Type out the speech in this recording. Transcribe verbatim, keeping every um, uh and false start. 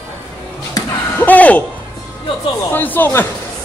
哦，又中了，真中哎！